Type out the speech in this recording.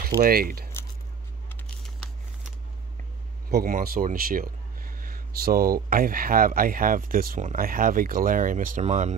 Played Pokemon Sword and Shield. So I have this one. I have a Galarian Mr. Mime.